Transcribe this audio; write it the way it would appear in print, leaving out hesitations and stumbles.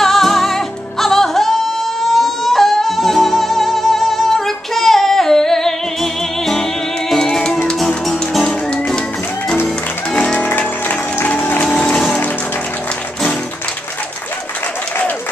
Eye of a hurricane.